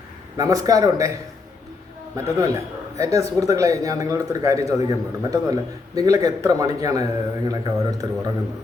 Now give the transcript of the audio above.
നമസ്കാരമുണ്ടേ. മറ്റൊന്നുമല്ല എന്റെ സുഹൃത്തുക്കളെ, ഞാൻ നിങ്ങളുടെ അടുത്തൊരു കാര്യം ചോദിക്കാൻ പോകണം. മറ്റൊന്നുമല്ല, നിങ്ങളൊക്കെ എത്ര മണിക്കാണ് നിങ്ങളൊക്കെ ഓരോരുത്തർ ഉറങ്ങുന്നത്?